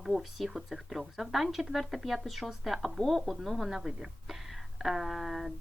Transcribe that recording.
Або всіх оцих трьох завдань, четверте, п'яте, шосте, або одного на вибір.